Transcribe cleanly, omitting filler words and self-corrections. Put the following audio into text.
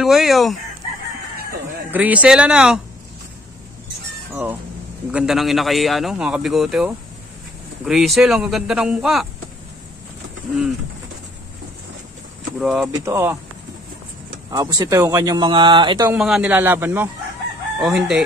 Way oh. Grisel ano oh. Oh, ang ganda ng ina kay ano, mga kabigote oh. Grisel, ang ganda ng mukha. Grabe to oh. Tapos ito yung kanyang mga, ito ang mga nilalaban mo. O hindi.